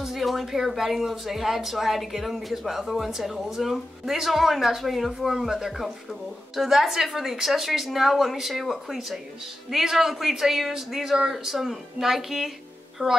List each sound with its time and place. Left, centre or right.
0.0 s a woman's voice: centre
13.0 s speech: right